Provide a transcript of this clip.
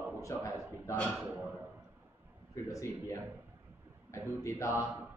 Workshop has been done for previously in BM. I do data.